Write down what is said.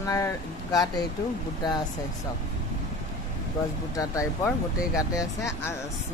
আপোনাৰ গাত এইটো বুটা আছে, চাওক, গছ বুটা টাইপৰ গোটেই গাতে আছে।